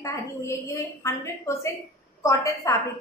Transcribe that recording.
पहनी हुई है ये 100% कॉटन फैब्रिक।